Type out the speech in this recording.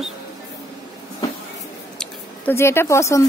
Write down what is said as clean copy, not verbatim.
তো যেটা পছন্দ।